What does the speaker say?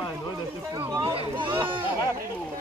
Não, deve ter fugido.